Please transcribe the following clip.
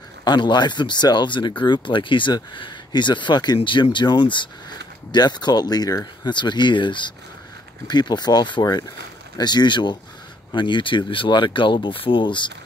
unalive themselves in a group. Like he's a fucking Jim Jones death cult leader. That's what he is. And people fall for it, as usual, on YouTube. There's a lot of gullible fools.